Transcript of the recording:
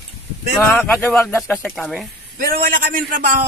Mga katiwardas kasi kami. Pero wala kaming trabaho.